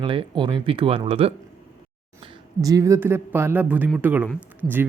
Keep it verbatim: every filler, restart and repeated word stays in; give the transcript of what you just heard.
നിങ്ങളെ ഓർമ്മിപ്പിക്കുവാനുള്ളത്. ജീവിതത്തിലെ പല ബുദ്ധിമുട്ടുകളും ജീവി.